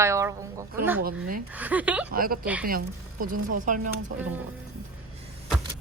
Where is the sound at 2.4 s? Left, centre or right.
Centre.